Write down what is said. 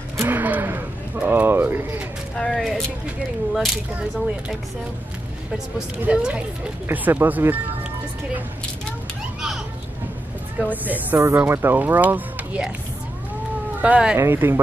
Oh. All right, I think you're getting lucky because there's only an XL, but it's supposed to be that tight fit. It's supposed to be. Just kidding. Let's go with this. So we're going with the overalls? Yes. But anything but.